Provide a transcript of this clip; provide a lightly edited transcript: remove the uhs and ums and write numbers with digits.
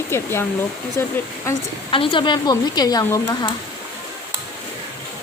เก็บยางลบมันจะเป็นอันนี้จะเป็นปุ่มที่เก็บยางลบนะคะ